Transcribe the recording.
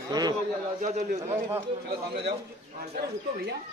चलो सामने जाओ।